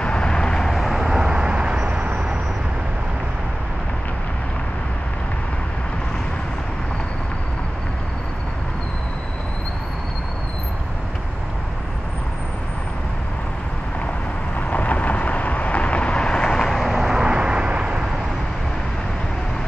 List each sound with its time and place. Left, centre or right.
0.0 s vehicle: centre; by 2.3 s right
14.7 s vehicle: left; by 18.0 s right